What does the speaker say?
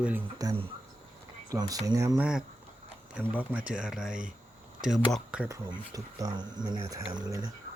เวลลิงตัน กล่องสวยงามมาก unbox มาเจออะไร เจอบล็อกครับผม ถูกต้องไม่น่าถามเลยนะ